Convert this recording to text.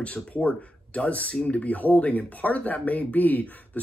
Support does seem to be holding, and part of that may be the